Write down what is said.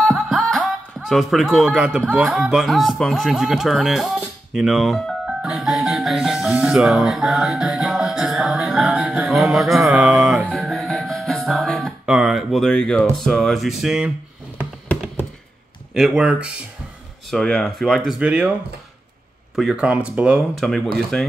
So it's pretty cool. It got the buttons, functions. You can turn it, you know. So, oh my God. All right, well, there you go. So as you see, it works. So yeah, if you like this video, put your comments below. Tell me what you think.